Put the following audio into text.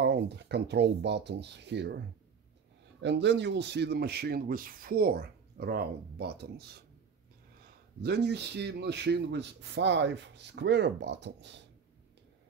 Round control buttons here. And then you will see the machine with four round buttons. Then you see machine with five square buttons.